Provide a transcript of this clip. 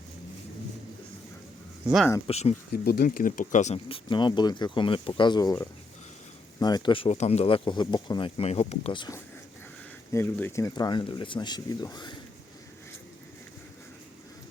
Не знаю, напишемо, ті будинки не показуємо. Тут нема будинку, якого ми не показували. Навіть той, що там далеко, глибоко, навіть ми його показували. Є люди, які неправильно дивляться наші відео.